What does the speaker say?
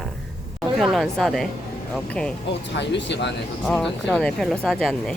별로 안 싸대. 오케이. 자유시간에서 어, 그러네. 별로 싸지 않네.